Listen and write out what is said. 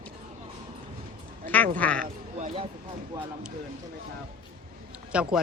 ข้างทาง ครัวย่าสุภาพครัวลำเพลินใช่ไหมครับ ช่องครัว